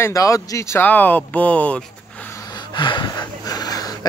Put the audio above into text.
Da oggi ciao Bolt.